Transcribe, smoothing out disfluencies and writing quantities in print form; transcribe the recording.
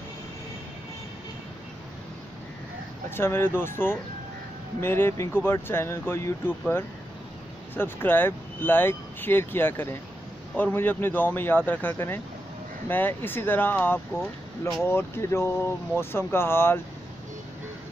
अच्छा मेरे दोस्तों, मेरे पिंकू बर्ड चैनल को यूट्यूब पर subscribe, like, share किया करें और मुझे अपनी दुआओं में याद रखा करें। मैं इसी तरह आपको लाहौर के जो मौसम का हाल।